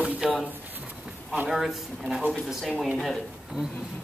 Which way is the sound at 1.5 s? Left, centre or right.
Centre.